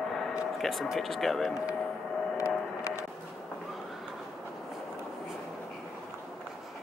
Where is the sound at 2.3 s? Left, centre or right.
Left.